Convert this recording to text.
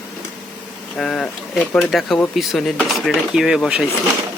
এরপরে দেখাবো পিছনের ডিসপ্লেটা কীভাবে বসাইছি।